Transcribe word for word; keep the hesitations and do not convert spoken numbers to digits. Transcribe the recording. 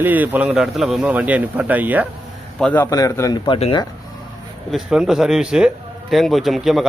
புலங்குற இடத்துல பெரும்பாலும் வண்டியை நிப்பாட்டாங்க. பாதுகாப்பான இடத்துல நிப்பாட்டுங்க. இது Splendor service tank போச்சு முக்கியமாக.